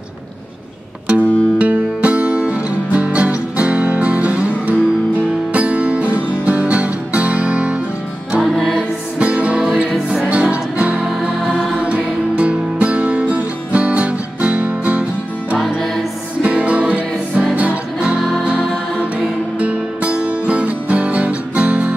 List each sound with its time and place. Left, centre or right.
1.0 s music: right
8.5 s music: centre
9.2 s music: right
16.4 s music: right